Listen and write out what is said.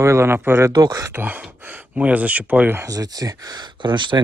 На передок, то я зачіпаю за ці кронштейни.